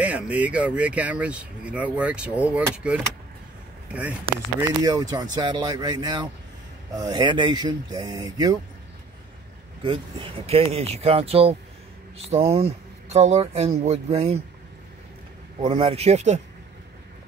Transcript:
Bam, there you go, rear cameras. You know it works, all works good. Okay, here's the radio. It's on satellite right now. Hair Nation, thank you. Good. Okay, here's your console. Stone color and wood grain. Automatic shifter.